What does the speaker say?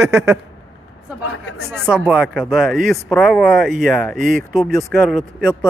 Собака. Собака, да. И справа я. И кто мне скажет, это